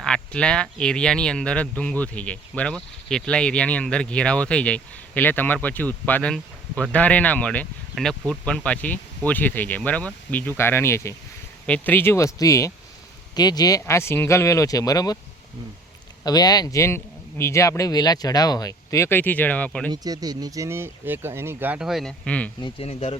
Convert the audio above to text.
આટલા એરિયાની અંદર જ ધૂંઘું થઈ જાય, બરાબર? એટલા એરિયાની અંદર ઘેરાવો થઈ જાય એટલે તમારે પછી ઉત્પાદન વધારે ના મળે અને ફૂટ પણ પાછી ઓછી થઈ જાય, બરાબર? બીજું કારણ એ છે. એ ત્રીજી વસ્તુ એ કે જે આ સિંગલ વેલો છે, બરાબર? હવે આ જે બીજા આપણે વેલા ચઢાવવા હોય તો એ કઈથી ચઢાવવા પડે? નીચેથી, નીચેની એક એની ગાંઠ હોય ને, નીચેની ધારો.